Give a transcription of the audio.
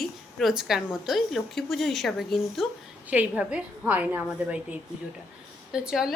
রোজকার মতোই লক্ষ্মী পুজো হিসাবে কিন্তু সেইভাবে হয় না আমাদের বাড়িতে এই পুজোটা। তো চলো।